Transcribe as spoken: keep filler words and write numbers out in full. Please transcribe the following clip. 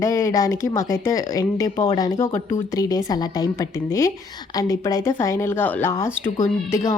ఎండడానికి మాకైతే ఎండిపోవడానికి ఒక two three days అలా టైం పట్టింది. అండ్ ఇప్పుడైతే ఫైనల్గా లాస్ట్ కొద్దిగా.